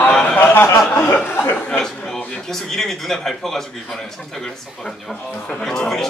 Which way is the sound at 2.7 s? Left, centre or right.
Centre.